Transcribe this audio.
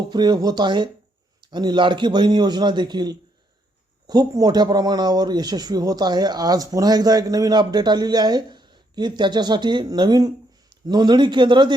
लोकप्रिय होत आहे आणि लाडकी बहीण योजना देखील खूप मोठ्या प्रमाणावर यशस्वी होत आहे. आज पुन्हा एकदा एक नवीन अपडेट आलेली आहे की त्याच्यासाठी नवीन नोंदणी केंद्र.